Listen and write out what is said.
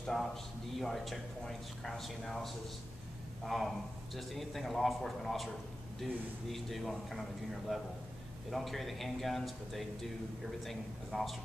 Stops, DUI checkpoints, crime scene analysis, just anything a law enforcement officer do, these do on kind of a junior level. They don't carry the handguns, but they do everything as an officer.